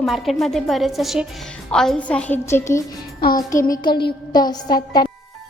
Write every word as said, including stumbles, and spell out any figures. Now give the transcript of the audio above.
मार्केटमध्ये बरेच असे ऑइल्स आहेत जे की केमिकलयुक्त असतात. त्या.